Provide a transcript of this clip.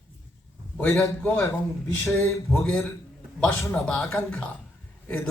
বৈরাগ্য এবং বিষয়ে ভোগের বাসনা বা আকাঙ্ক্ষা, এই।